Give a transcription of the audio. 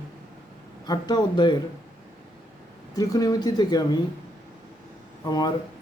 8টা অধ্যায়ের ত্রিকোণমিতি থেকে আমি আমার।